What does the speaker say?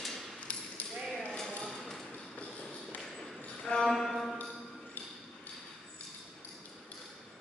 Where?